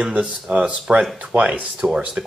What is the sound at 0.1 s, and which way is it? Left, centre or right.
Speech, right.